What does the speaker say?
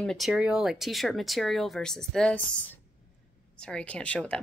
Material, like t-shirt material versus this. Sorry, I can't show it that